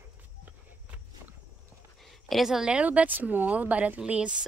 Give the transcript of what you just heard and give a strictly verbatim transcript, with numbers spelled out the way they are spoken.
It is a little bit small, but at least.